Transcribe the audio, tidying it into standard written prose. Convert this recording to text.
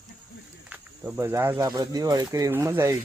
તો બસ આજ આપણે દિવાળી કરીને મજા આવી.